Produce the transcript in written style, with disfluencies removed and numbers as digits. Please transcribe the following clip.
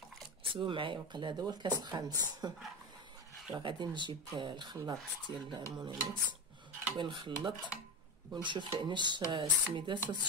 حسبوا معايا وقال هذا هو الكاس الخامس. غادي نجيب الخلاط ديال المولينكس ونخلط ونشوف علاش السميده.